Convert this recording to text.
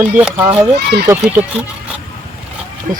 দিয়ে খাওয়া হবে, ফুলকপি টপি।